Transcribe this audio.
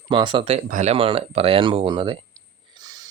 മാസത്തെ ഫലമാണ് പറയാൻ പോകുന്നത്.